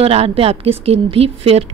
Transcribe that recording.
दौरान पे आपकी स्किन भी फेयर।